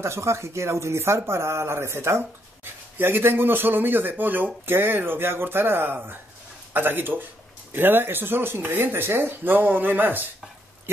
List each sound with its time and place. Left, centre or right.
0.0 s speech: right